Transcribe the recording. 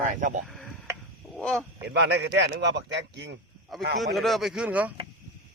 ใช่บ่ โอ้ เห็นว่าในคือแท้นึกว่าบักแตงจริง เอาไปคืนเขาเด้อ ไปคืนเขา